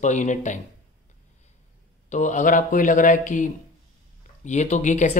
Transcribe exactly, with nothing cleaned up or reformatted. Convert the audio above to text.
Per unit time. तो अगर आपको ये लग रहा है कि ये तो ये कैसे।